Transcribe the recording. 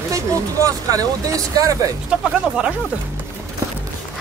Tem ponto nosso, cara. Eu odeio esse cara, velho. Tu tá pagando alvará, Jota?